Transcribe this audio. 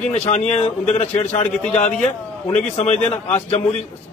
नशानियां, उं'दे कन्नै छेड़छाड़ कीती जा दी ऐ, उ'नेंगी समझदे न। अस जम्मू दी।